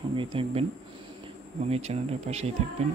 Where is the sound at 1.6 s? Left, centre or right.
Right.